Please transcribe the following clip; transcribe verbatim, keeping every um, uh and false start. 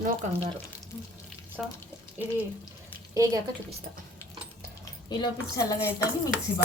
No కంగారు. So ఇది ఏగాక చూపిస్తా. ఈలోపు చల్లగా అవుతుంది, మిక్సీ.